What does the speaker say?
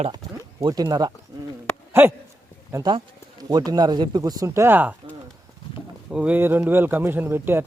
1.5. హే, ఎంత? 1.5 చెప్పి కూర్చుంటే 1000 2000 కమిషన్ పెట్టి.